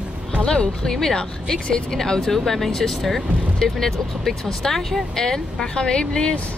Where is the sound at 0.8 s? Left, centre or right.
Centre.